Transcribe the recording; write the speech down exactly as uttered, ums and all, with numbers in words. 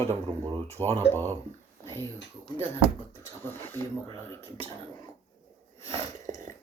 그런 거를 좋아하나 봐. 에휴, 그 혼자 사는 것도 저거 밥 비벼 먹으려고 그래 김치 하나 놓고.